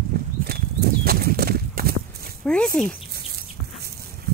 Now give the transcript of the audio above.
Where is he?